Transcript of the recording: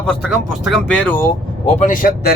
పుస్తకం పేరు ఉపనిషత్.